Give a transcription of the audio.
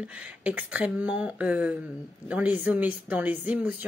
extrêmement dans les émotions.